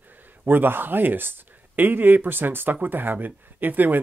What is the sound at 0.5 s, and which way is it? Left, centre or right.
Speech, right.